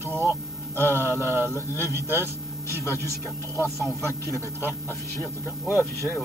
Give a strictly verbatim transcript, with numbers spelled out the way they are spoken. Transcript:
Tour, euh, la, la, les vitesses qui va jusqu'à trois cent vingt kilomètres heure, affiché en tout cas. Ouais, affiché.